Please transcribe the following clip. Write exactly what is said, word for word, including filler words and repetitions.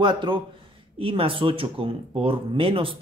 cuatro y más ocho con, por menos